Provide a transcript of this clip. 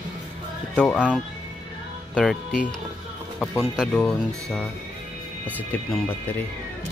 Ito ang 30 papunta doon sa positive ng battery.